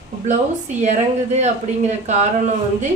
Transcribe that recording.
Blouse இறங்குது அப்படிங்கிற காரணம் வந்து.